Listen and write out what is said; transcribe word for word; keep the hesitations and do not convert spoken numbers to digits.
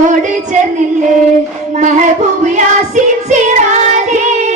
ചേർന്നില്ലേ Mehboob Yaseen സിറാജേ.